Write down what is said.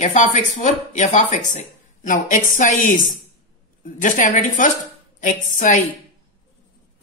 F of x4, f of xi. Now xi is, just I am writing first xi.